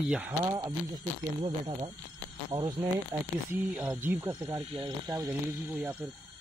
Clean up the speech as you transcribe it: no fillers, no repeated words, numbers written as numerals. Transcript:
यहाँ अभी जैसे तेंदुआ बैठा था और उसने किसी जीव का शिकार किया है, चाहे वो जंगली जीव हो या फिर।